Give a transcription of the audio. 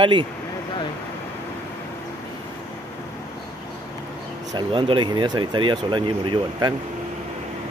Cali. Saludando a la ingeniera sanitaria Solange Murillo Baltán.